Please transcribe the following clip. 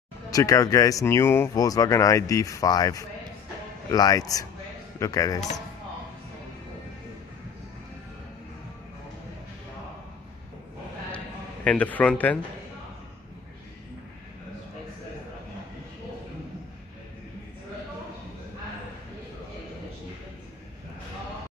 Check out guys, new Volkswagen ID.5 lights. Look at this. And the front end.